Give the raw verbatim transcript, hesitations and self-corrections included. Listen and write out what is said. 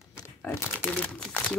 Hop, et le petit stylo.